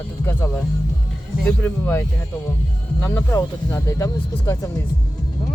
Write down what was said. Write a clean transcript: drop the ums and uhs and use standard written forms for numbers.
Тут казала. Ви прибуваєте, готово. Нам направо туди треба, і там спускатися вниз.